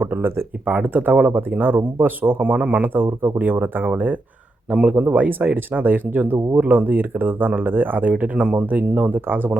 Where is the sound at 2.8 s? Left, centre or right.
Right.